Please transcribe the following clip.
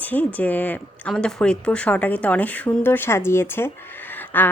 যে আমাদের ফরিদপুর শহরটা কিন্তু অনেক সুন্দর সাজিয়েছে।